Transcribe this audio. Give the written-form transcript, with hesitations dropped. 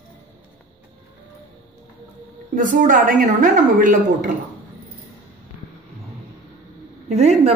இந்த சூடு அடங்கினோடனே நம்ம வெளில போட்டுடலாம். இது இந்த